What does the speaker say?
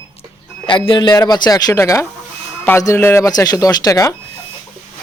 একদিনের লেয়ার বাচ্চা 100 টাকা, 5 দিনের লেয়ারের বাচ্চা 110 টাকা।